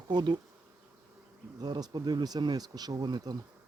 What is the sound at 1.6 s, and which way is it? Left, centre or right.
Speech, right.